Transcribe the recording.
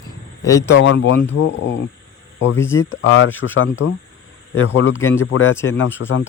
এই তো আমার বন্ধু অভিজিৎ আর সুশান্ত। এ হলুদ গেঞ্জি পরে আছে, এর নাম সুশান্ত।